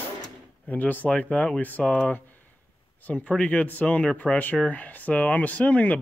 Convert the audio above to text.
And just like that, we saw some pretty good cylinder pressure. So I'm assuming the